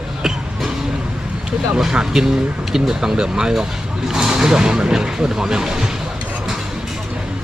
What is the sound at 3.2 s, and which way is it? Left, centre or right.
Speech, centre.